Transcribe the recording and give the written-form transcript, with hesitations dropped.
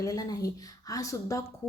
नाही. हा सुद्धा खूप.